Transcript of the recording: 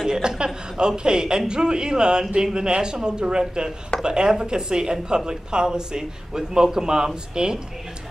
Okay, and Drew Elan being the National Director for Advocacy and Public Policy with Mocha Moms, Inc.